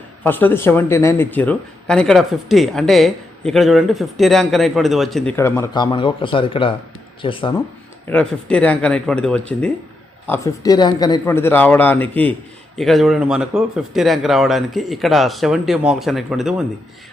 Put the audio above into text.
First అది 79 ఇచ్చారు, కానీ ఇక్కడ 50 అంటే ఇక్కడ చూడండి 50 ర్యాంక్ అనేటువంటిది వచ్చింది. ఇక్కడ మనకు కామన్గా ఒక్కసారి ఇక్కడ చేస్తాను. ఇక్కడ 50 ర్యాంక్ అనేటువంటిది వచ్చింది. ఆ 50 ర్యాంక్ అనేటువంటిది రావడానికి ఇక్కడ చూడండి, మనకు 50 ర్యాంక్ రావడానికి ఇక్కడ 70 మార్క్స్ అనేటువంటిది ఉంది.